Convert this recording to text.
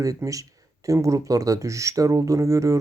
Etmiş. Tüm gruplarda düşüşler olduğunu görüyoruz.